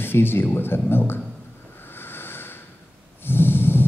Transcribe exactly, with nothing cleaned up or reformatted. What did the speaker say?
Feeds you with her milk.